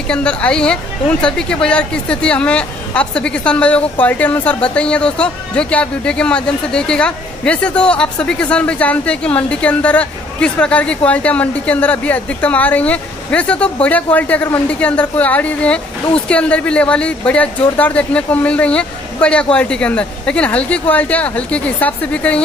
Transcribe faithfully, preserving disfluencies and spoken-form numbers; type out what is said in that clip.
के अंदर आई हैं, तो उन सभी के बाजार की स्थिति हमें आप सभी किसान भाइयों को क्वालिटी अनुसार बताई है दोस्तों, जो कि आप वीडियो के माध्यम से देखिएगा। वैसे तो आप सभी किसान भाई जानते हैं कि मंडी के अंदर किस प्रकार की क्वालिटियां मंडी के अंदर अभी अधिकतम आ रही हैं। वैसे तो बढ़िया क्वालिटी अगर मंडी के अंदर कोई आ रही है तो उसके अंदर भी लेवाली बढ़िया जोरदार देखने को मिल रही है बढ़िया क्वालिटी के अंदर, लेकिन हल्की क्वालिटियाँ हल्के के हिसाब से बिक रही हैं।